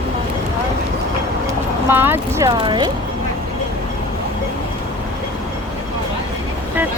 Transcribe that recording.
Marjorie.